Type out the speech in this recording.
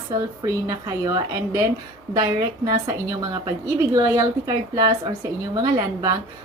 Hassle-free na kayo and then direct na sa inyong mga Pag-ibig Loyalty Card Plus or sa inyong mga Land Bank.